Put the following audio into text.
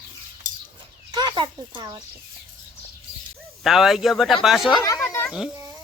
ખાતા જ નથી આવડતું. તાવ આવી ગયો બટા પાછો? હમ?